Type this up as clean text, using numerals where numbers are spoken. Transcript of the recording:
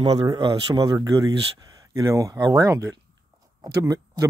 Some other goodies, you know, around it. The